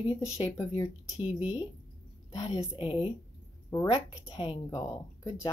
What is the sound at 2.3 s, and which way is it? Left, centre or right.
Speech, centre.